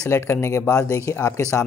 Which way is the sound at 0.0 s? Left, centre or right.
Left.